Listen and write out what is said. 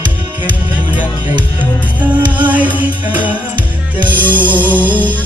แค่เพียงได้สบสายตาจะรู้